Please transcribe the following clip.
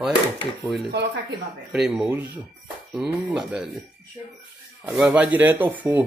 Olha como ficou ele. Coloca aqui, Mabel. Cremoso. Mabel. Agora vai direto ao forno.